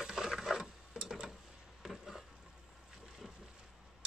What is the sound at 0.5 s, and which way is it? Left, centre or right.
Stir, centre.